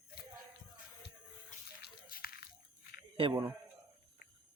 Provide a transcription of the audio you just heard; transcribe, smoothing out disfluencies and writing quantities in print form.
Hey, Bono.